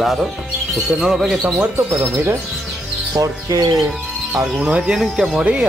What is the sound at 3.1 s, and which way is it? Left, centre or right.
Speech, right.